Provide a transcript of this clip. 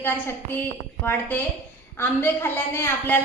शक्ती वाढते. आंबे खाल्ल्याने आपल्याला.